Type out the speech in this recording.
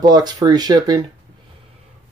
Bucks, free shipping.